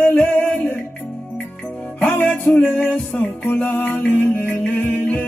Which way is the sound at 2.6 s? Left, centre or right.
Left.